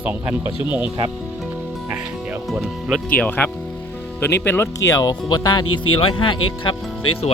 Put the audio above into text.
2,000 กว่าชั่วโมงครับ อ่ะเดี๋ยววนรถเกี่ยวครับ ตัวนี้เป็นรถเกี่ยวคูโบต้า DC 105X ครับสวยๆ